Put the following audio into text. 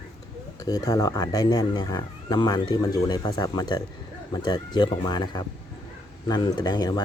คือถ้าเราอัดได้แน่นเนี่ยฮะน้ำมันที่มันอยู่ในผ้าสับมันจะเยิ้มออกมานะครับ นั่นแสดงให้เห็นว่า